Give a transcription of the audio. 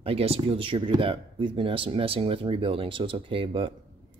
I guess, a fuel distributor that we've been messing with and rebuilding, so it's okay. But